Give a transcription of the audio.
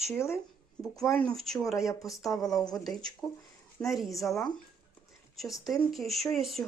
Буквально вчора я поставила у водичку, нарізала частинки. І що я сьогодні?